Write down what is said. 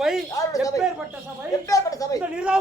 யாருடைய சபை? எப்பேற்பட்ட சபை? எப்பேற்பட்ட சபை? இந்த.